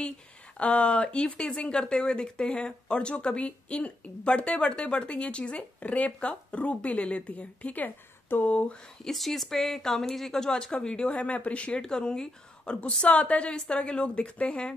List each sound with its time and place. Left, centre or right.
0.6 s speech: left
1.0 s speech: left
7.8 s a woman's voice: left
8.5 s speech: left
9.0 s speech: centre; by 11.2 s left
11.2 s speech: left
11.8 s speech: centre